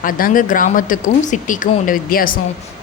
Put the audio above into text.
அதாங்க கிராமத்துக்கும் சிட்டிக்கும் உள்ள வித்தியாசம்.